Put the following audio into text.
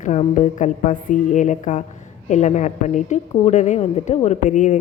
கிராம்பு, கல்பாசி, ஏலக்காய் எல்லாமே ஆட் பண்ணிவிட்டு கூடவே வந்துட்டு ஒரு பெரிய